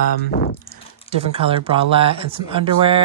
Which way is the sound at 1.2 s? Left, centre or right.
Centre.